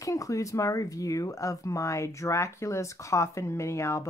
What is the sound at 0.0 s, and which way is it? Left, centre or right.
Speech, left.